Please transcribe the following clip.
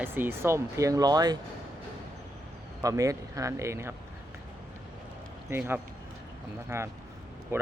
สีส้มเพียง100กว่าเมตรเท่านั้นเองนะครับ นี่ครับ สำนักงาน